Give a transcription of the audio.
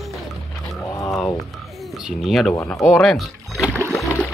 Wow, di sini ada warna orange.